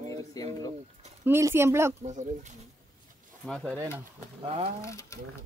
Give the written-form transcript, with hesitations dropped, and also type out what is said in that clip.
1100 bloques. 1100 bloques. Más arena. Más arena. Ah.